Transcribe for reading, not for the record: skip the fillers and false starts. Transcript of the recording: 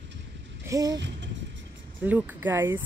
Hey, look guys.